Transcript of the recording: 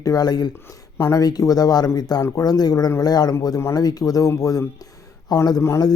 வேலையில் மனைவிக்கு உதவ ஆரம்பித்தான். குழந்தைகளுடன் விளையாடும் போதும் மனைவிக்கு உதவும் போதும் அவனது மனது.